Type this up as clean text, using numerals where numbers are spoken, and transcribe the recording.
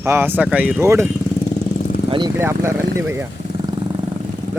हा असा काही रोड आणि इकडे आपला रणदे भैया.